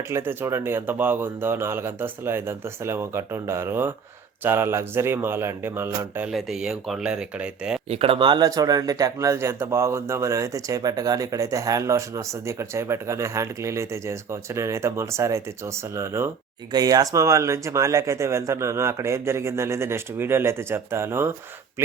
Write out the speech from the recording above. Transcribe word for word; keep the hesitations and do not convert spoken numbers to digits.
అట్లయితే చూడండి ఎంత బాగుందో. నాలుగు అంతస్తులు ఐదు అంతస్తులు ఏమో కట్టుండారు. చాలా లగ్జరీ మాల్ అండి. మనలాంటి వాళ్ళు అయితే ఏం కొనలేరు ఇక్కడైతే. ఇక్కడ మాల్లో చూడండి టెక్నాలజీ ఎంత బాగుందో. మనం అయితే చేపెట్టగానే ఇక్కడైతే హ్యాండ్ లోషన్ వస్తుంది. ఇక్కడ చేపెట్టగానే హ్యాండ్ క్లీన్ అయితే చేసుకోవచ్చు. నేనైతే మొదటిసారి అయితే చూస్తున్నాను. ఇంకా ఈ ఆస్మా మాల్ నుంచి మాల్యాకైతే వెళ్తున్నాను. అక్కడ ఏం జరిగింది అనేది నెక్స్ట్ వీడియోలో అయితే చెప్తాను.